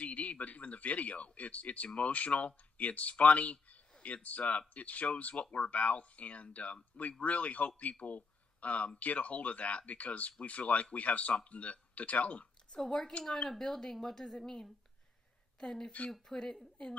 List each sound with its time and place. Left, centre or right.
0.0 s speech: left
12.9 s a woman's voice: left
14.4 s a woman's voice: left
16.8 s a woman's voice: left